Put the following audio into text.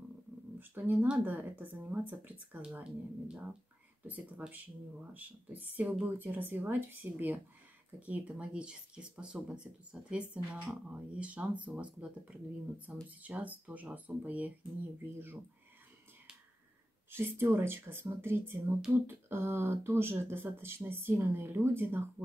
Что не надо, это заниматься предсказаниями, да. То есть это вообще не ваше. То есть если вы будете развивать в себе какие-то магические способности, то, соответственно, есть шансы у вас куда-то продвинуться. Но сейчас тоже особо я их не вижу. Шестерочка, смотрите, но тут тоже достаточно сильные люди находятся.